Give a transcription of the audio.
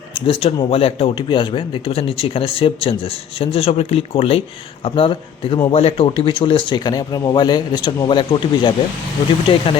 Registered মোবাইলে একটা OTP আসবে। দেখতে পাচ্ছেন নিচে এখানে save changes, changes উপরে ক্লিক করলেই আপনার দেখতে মোবাইলে একটা ওটিপি চলে এসছে। এখানে আপনার মোবাইলে, রেজিস্টার্ড মোবাইলে একটা ওটিপি যাবে। ওটিপিটা এখানে।